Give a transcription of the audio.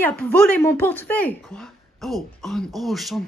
A volé mon portefeuille. Quoi? Oh, son.